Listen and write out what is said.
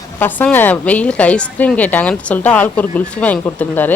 பசங்க வெயிலுக்கு ஐஸ்கிரீம் கேட்டாங்கன்னு சொல்லிட்டு ஆளுக்கு ஒரு குல்ஃபி வாங்கி கொடுத்துருந்தாரு.